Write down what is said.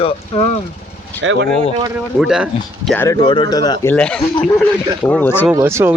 ಊಟ ಕ್ಯಾರೆಟ್ ಓಡೋಟದ. ಇಲ್ಲ, ಹೋಗು, ಹೊಸ ಹೋಗು, ಹೊಸ.